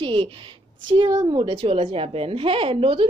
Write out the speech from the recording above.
চিল মুডে চলে যাবেন। হ্যাঁ, নতুন।